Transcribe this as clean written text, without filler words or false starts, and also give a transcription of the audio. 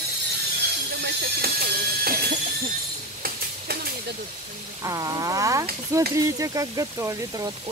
А, смотрите, как готовит рот.